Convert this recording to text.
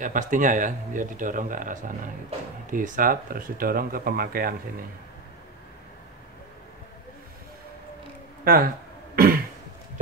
Ya pastinya ya, dia didorong ke arah sana gitu. Dihisap terus didorong ke pemakaian sini. Nah,